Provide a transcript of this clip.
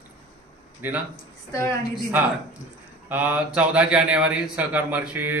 दिनांक स्थळ आणि दिनांक. 14 जानेवारी सहकार महर्षी.